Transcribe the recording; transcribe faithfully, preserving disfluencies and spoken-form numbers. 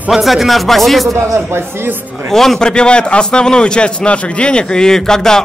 Вот, кстати, наш басист. Вот это, да, наш басист. Он пропивает основную часть наших денег, и когда